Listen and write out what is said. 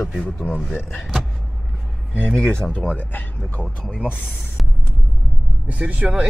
ということなんで、ミゲルさんのとこまで向かおうと思います。セルシオの